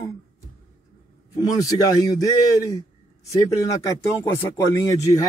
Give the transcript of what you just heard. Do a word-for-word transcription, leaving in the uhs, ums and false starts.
Fumando o cigarrinho dele, sempre ali na Catão com a sacolinha de